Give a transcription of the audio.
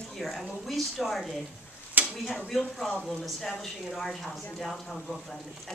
Year. And when we started, we had a real problem establishing an art house in downtown Brooklyn. And